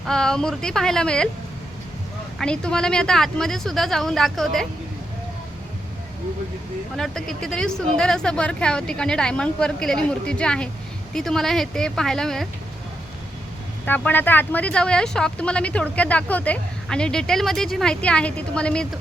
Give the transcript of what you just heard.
मूर्ती पाहायला मिळेल. आणि तुम्हाला मी आता आतमध्ये सुद्धा जाऊन दाखवते. मला वाटतं कितीतरी सुंदर असं वर्क ह्या ठिकाणी डायमंड वर्क केलेली मूर्ती जी आहे ती तुम्हाला हे ते पाहायला मिळेल. तर आपण आता आतमध्ये जाऊया. शॉप तुम्हाला मी थोडक्यात दाखवते आणि डिटेलमध्ये जी माहिती आहे ती तुम्हाला मी.